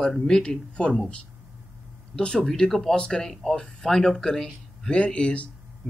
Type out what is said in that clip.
Mate in 4 moves. दोस्तों, video को pause करें और फाइंड आउट करें वेयर is.